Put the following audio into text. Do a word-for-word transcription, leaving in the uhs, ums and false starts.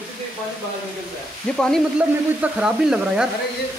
पानी बाहर निकलता है। ये पानी मतलब मेरे को इतना ख़राब भी नहीं लग रहा यार। अरे ये।